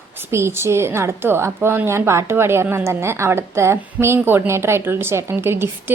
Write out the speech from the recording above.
Speech നടത്തുമോ. അപ്പോൾ ഞാൻ പാട്ട് പാടിയായിരുന്നു തന്നെ അവിടുത്തെ മെയിൻ കോർഡിനേറ്റർ ആയിട്ടുള്ളൊരു ചേട്ടൻ എനിക്കൊരു ഗിഫ്റ്റ്.